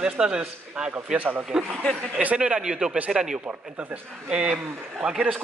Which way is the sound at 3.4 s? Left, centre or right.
Right.